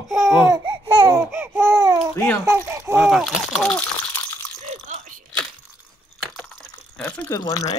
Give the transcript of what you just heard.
Oh, oh. Leo, what about this one? That's a good one, right?